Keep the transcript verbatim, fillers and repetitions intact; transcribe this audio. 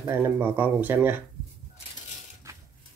Anh em bà con cùng xem nha.